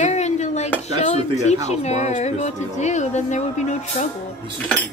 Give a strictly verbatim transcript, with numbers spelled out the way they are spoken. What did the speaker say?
Into like showing, That's the thing that teaching her what to do, then there would be no trouble. This is.